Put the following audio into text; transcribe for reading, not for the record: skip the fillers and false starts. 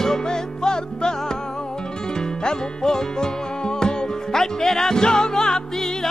Me falta es muy poco. Ay, pero yo no.